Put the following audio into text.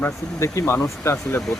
আমরা শুধু দেখি মানুষটা আসলে।